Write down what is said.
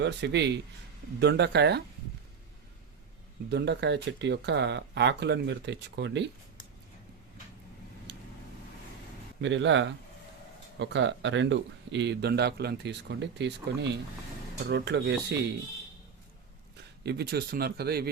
ఇవి దొండకాయ చెట్టు యొక్క ఆకులను మీరు తెచ్చుకోండి. మీరు ఇలా ఒక 2 ఈ దొండాకులను తీసుకోండి. తీసుకొని రోట్లో వేసి ఇవి చూస్తున్నారు కదా, ఇవి.